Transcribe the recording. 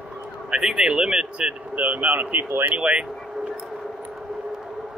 I think they limited the amount of people anyway.